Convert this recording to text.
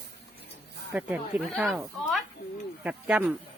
ป้าแตนกินข้าว กับจ้ำ